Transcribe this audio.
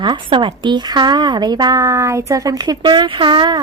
สวัสดีค่ะ บ๊ายบาย เจอกันคลิปหน้าค่ะ